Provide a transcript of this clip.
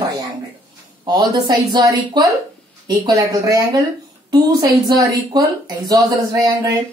Triangle. All the sides are equal, equilateral triangle. Two sides are equal, isosceles triangle.